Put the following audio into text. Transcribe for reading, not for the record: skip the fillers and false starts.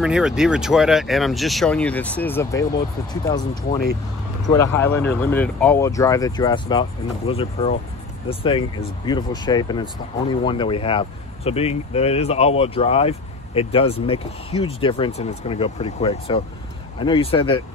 Here with Beaver Toyota, and I'm just showing you this is available. It's the 2020 Toyota Highlander Limited all-wheel drive that you asked about in the Blizzard Pearl. This thing is beautiful shape, and it's the only one that we have. So being that it is all-wheel drive, it does make a huge difference, and it's going to go pretty quick. So I know you said that.